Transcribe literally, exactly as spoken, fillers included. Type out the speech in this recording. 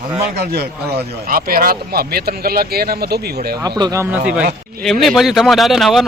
હનુમાન કરજો કરવા જેવાય. આપે રાતમાં બે ત્રણ કલાક એનામાં ધોબી પડે. આપણું કામ નથી ભાઈ. એમ નહીં, પછી તમારા દાદાને હવાનો.